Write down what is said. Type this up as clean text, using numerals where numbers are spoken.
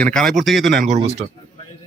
কানাইপুর থেকেই তো নেন গরু গোস্ত।